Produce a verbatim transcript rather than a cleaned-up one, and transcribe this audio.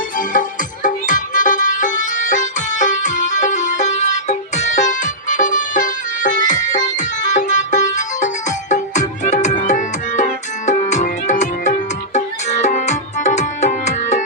(no speech)